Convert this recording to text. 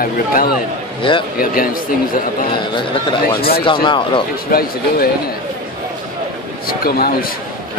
Rebelling against things that are bad. Yeah, look at that one. Scum out, look. It's right to do it, isn't it? Scum out.